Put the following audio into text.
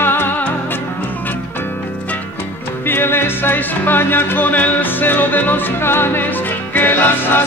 Fieles a España con el celo de los canes que las.